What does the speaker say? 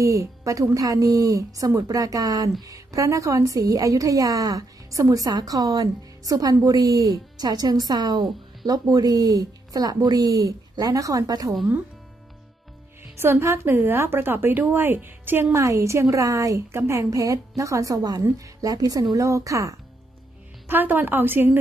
ปทุมธานี สมุทรปราการ พระนครศรีอยุธยา สมุทรสาคร สุพรรณบุรี ฉะเชิงเทรา ลพบุรี สระบุรี และนครปฐม ส่วนภาคเหนือประกอบไปด้วย เชียงใหม่ เชียงราย กำแพงเพชร นครสวรรค์ และพิษณุโลกค่ะ ภาคตะวันออกเฉียงเห